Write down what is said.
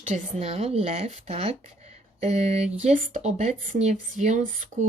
Mężczyzna, lew, tak, jest obecnie w związku.